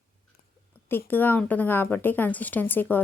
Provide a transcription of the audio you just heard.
థిక్గా ఉంటుంది కాబట్టి కన్సిస్టెన్సీ కోసం.